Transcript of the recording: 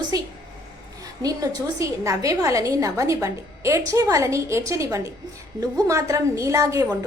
చూసి నవ్వే వాళ్ళని నవ్వనివ్వండి, ఏడ్చే వాళ్ళని ఏడ్చనివ్వండి. నువ్వు మాత్రం నీలాగే ఉండు.